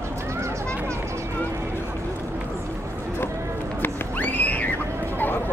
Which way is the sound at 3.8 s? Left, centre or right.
Left.